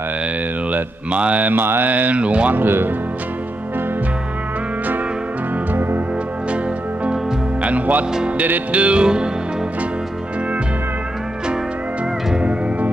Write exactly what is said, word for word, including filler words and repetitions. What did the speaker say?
I let my mind wander. And what did it do?